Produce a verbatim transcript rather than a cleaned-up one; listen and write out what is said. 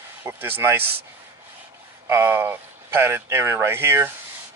with this nice uh, padded area right here.